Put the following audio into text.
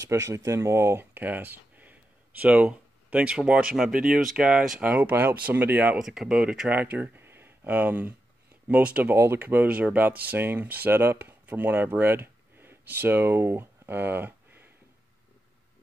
Especially thin wall cast. So thanks for watching my videos, guys. I hope I helped somebody out with a Kubota tractor. Most of all the Kubotas are about the same setup from what I've read. So